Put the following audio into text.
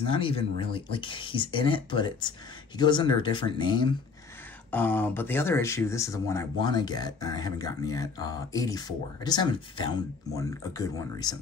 Not even really, like, he's in it, but he goes under a different name. But the other issue, this is the one I want to get, and I haven't gotten yet, 84. I just haven't found a good one recently.